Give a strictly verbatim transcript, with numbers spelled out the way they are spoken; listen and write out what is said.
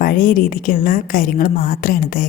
പഴയ രീതിക്കുള്ള കാര്യങ്ങൾ മാത്രമാണ്.